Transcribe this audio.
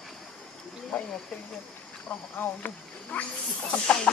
បីមកទីប្រុសអោ។